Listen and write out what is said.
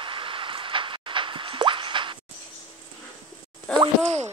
Oh no.